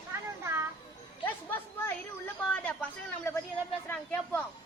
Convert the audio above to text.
நானும்டா. ஏ சுபா சுபா, இரு, உள்ள போகாத. பசங்க நம்மளை பத்தி ஏதோ பேசுறாங்க, கேட்போம்.